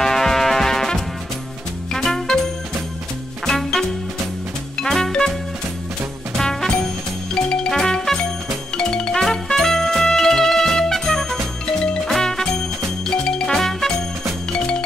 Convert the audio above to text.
(no speech)